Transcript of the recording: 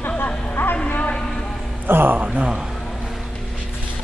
I have no idea. Oh no.